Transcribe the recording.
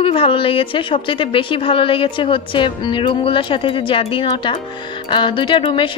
খুবই ভালো লেগেছে। সবচেয়ে বেশি ভালো লেগেছে হচ্ছে রুমগুলোর সাথে যে জার্দিনোটা, দুইটা রুমের।